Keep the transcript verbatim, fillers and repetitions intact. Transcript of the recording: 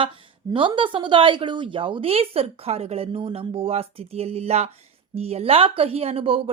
ನೊಂದ ಸಮುದಾಯಗಳು ಯಾವುದೇ ಸರ್ಕಾರಗಳನ್ನು ನಂಬುವ ಸ್ಥಿತಿಯಲ್ಲಿಲ್ಲ. ಈ ಎಲ್ಲಾ ಕಹಿ ಅನುಭವಗಳು.